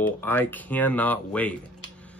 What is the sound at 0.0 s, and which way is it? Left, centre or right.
Speech, centre.